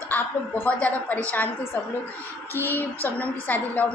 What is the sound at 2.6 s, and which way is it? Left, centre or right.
A woman's voice, left.